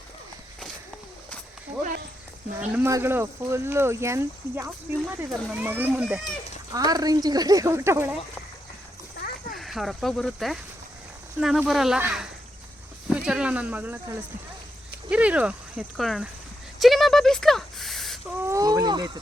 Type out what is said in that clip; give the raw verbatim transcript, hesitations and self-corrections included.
ನನ್ನ ಮಗಳು full N ಯಾವ ಸ್ವಿಮ್ಮರ್ ಇದ್ದಾರೆ ನನ್ನ ಮಗಳ ಮುಂದೆ. ಆರು ರೇಂಜಿಗೆ ರೆಡಿ ಆಗ್ಬಿಟ್ಟವಳೆ. ಅವರಪ್ಪ ಬರುತ್ತೆ, ನನಗೆ ಬರಲ್ಲ. ಫ್ಯೂಚರಲ್ಲಿ ನನ್ನ ಮಗಳನ್ನ ಕಳಿಸ್ತೀನಿ. ಇರು ಇರು, ಎತ್ಕೊಳ್ಳೋಣ. ಚಿನಿಮಾ ಬಾ, ಬಿಸಿಲು. ಓ.